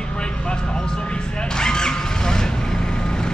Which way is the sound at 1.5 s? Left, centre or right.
Centre.